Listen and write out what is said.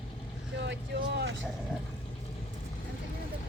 Тьотьошки. Нам тобі надо.